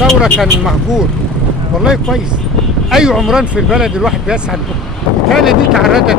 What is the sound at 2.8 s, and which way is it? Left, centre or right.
Speech, centre.